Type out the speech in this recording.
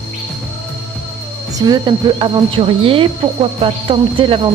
Si vous êtes un peu aventurier, pourquoi pas tenter l'aventure.